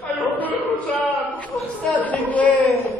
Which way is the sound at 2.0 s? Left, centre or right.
Left.